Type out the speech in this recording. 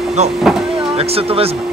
No, jak se to vezme.